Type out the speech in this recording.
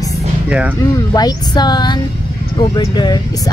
Yeah. White sand over there is.